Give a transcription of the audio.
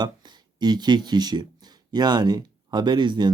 2 kişi. Yani haber izleyen